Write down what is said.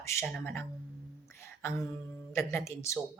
Siya naman ang lagnatin. So,